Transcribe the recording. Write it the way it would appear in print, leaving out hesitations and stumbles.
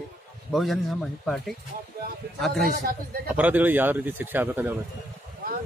ಬಹುಜನ ಸಮಾಜ ಪಾರ್ಟಿ ಆಗ್ರಹಿಸುತ್ತೆ. ಅಪರಾಧಿಗಳಿಗೆ ಯಾವ ರೀತಿ ಶಿಕ್ಷೆ ಆಗ್ಬೇಕಂತ?